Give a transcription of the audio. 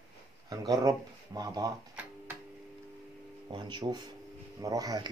هنجرب مع بعض وهنشوف المروحة.